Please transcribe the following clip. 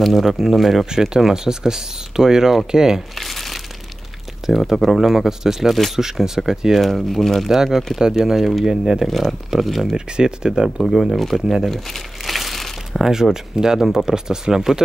Numerių apšvietimas, viskas su tuo yra ok. Tik tai va ta problema, kad su tais ledais užknisa, kad jie būna dega, kitą dieną jau jie nedega, arba pradeda mirksėti, tai dar blogiau negu kad nedega. Ai, žodžiu, dedam paprastas lemputes.